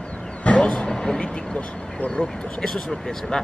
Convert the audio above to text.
Los políticos corruptos. Eso es lo que se va.